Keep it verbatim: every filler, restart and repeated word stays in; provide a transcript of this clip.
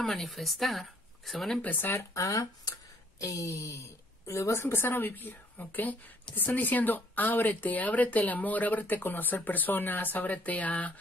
Manifestar, que se van a empezar a... Eh, lo vas a empezar a vivir, ¿ok? Te están diciendo: ábrete, ábrete el amor, ábrete a conocer personas, ábrete a.